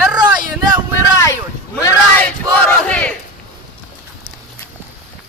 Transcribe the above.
Герої не вмирають! Вмирають вороги!